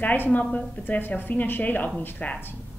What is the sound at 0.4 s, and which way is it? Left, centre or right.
Speech, centre.